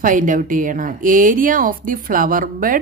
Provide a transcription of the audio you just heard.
Find out ചെയ്യണം. Area of the flower bed.